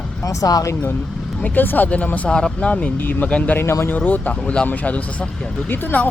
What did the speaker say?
Ang sa akin nun, may kalsada naman sa harap namin. Di maganda rin naman yung ruta. Wala masyadong sasakyan. So dito na ako.